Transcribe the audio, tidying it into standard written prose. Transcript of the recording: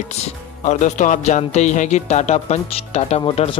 और दोस्तों आप जानते ही हैं कि टाटा पंच टाटा मोटर्स।